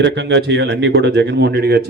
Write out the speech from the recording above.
రకంగా చేయాలి అన్నీ కూడా జగన్మోహన్ రెడ్డి గారు.